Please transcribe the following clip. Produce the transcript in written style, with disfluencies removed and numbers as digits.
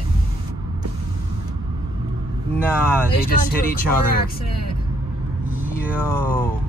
Nah, they just hit each other. Accident. Yo.